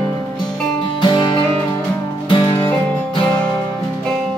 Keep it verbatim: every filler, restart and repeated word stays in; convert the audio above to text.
(no speech)